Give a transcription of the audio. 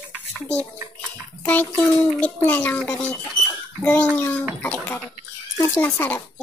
Beef. Kahit yung beef na lang gamitin. Gawin yung kare-kare. Mas masarap.